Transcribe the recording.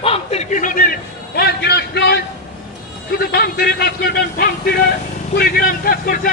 বাম তীর কি নদীর গ্রাস নয়? শুধু বাম তীরে কাজ করবেন, বাম তীরে কুড়িগ্রাম কাজ করছে।